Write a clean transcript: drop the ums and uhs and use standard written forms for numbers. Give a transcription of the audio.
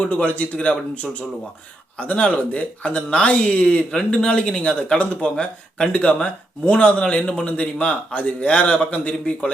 போட்டு குலைச்சிட்டு இருக்கிற அப்படின்னு சொல்லி சொல்லுவான். அதனால் வந்து அந்த நாய் 2 நாளைக்கு நீங்கள் அதை கடந்து போங்க, கண்டுக்காமல். மூணாவது நாள் என்ன பண்ணும் தெரியுமா? அது வேற பக்கம் திரும்பி.